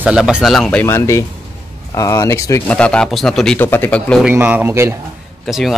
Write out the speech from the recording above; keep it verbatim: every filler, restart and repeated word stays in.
Sa labas na lang by Monday. Uh, next week matatapos na to dito pati pag flooring mga kamukil. Kasi yung